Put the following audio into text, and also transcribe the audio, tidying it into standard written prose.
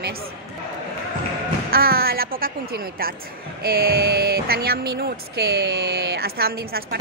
Més. La poca continuïtat. Teníem minuts que estàvem dins dels